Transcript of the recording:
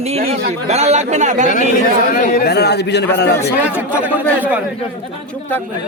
নিয়ে নিয়েছি, ব্যানার লাগবে না, ব্যানার নিয়ে নিয়েছি। ব্যানার আছে, পিছনে ব্যানার আছে। চুপ থাকবেন।